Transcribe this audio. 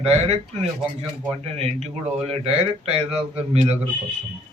Direct నేను function కొంటే నేను ఇంటికి కూడా పోలే, డైరెక్ట్ హైదరాబాద్ మీ దగ్గరకు వస్తాను.